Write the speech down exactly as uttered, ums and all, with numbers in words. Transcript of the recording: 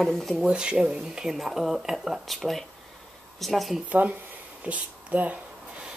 Anything worth showing in that uh, Let's Play. There's nothing fun, just there.